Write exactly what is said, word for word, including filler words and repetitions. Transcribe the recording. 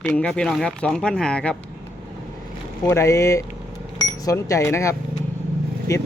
ปิงครับพี่น้องครับสองพันหาครับ ผู้ใด สนใจนะครับ ติด